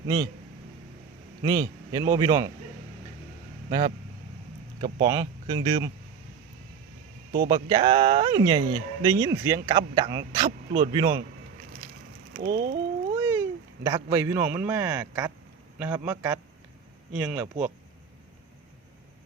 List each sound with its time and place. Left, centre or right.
1.4 s speech: centre
3.7 s speech: centre
5.0 s speech: centre
7.3 s speech: centre
12.4 s ratchet: right
13.1 s a sound: centre
13.8 s speech: centre